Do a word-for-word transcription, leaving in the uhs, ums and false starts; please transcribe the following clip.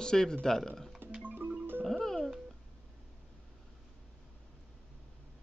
Save the data. Ah.